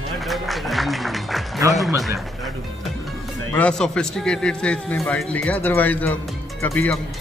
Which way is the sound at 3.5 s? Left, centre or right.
Centre.